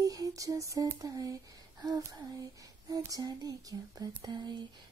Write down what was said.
है जो सताए हवाएं, न जाने क्या बताए।